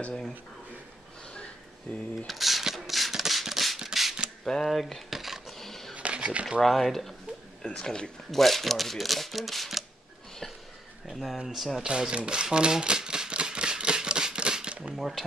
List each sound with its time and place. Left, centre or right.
1.9 s speech: centre
2.2 s a sound: centre
4.5 s a sound: centre
5.9 s a sound: right
6.6 s speech: centre
7.6 s speech: centre
8.3 s speech: centre
11.1 s speech: centre
11.8 s typewriter: centre
15.0 s speech: centre